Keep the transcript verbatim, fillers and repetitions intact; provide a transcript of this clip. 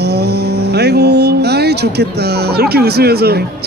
아이고. 아이, 좋겠다. 저렇게 웃으면서.